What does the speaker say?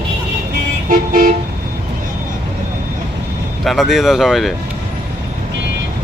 Tata দিয়ে দাও সবাই রে।